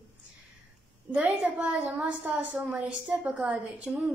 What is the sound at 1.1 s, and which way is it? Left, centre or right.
A woman's voice, centre.